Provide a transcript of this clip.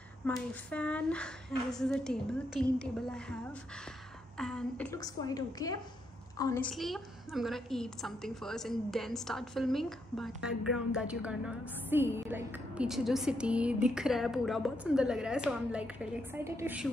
My fan, and this is a table, clean table I have, and it looks quite okay. Honestly, I'm gonna eat something first and then start filming. But background that you're gonna see, like पीछे जो city दिख रहा है पूरा बहुत सुंदर लग रहा है. So I'm like really excited to shoot.